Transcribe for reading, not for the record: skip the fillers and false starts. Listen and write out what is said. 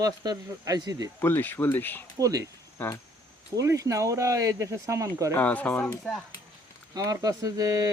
বস্তার আইসি দে। Police police. Police. হ্যাঁ। Police না, ওরা এই দেশে সামান করে। হ্যাঁ, সামান। আমার কাছে যে।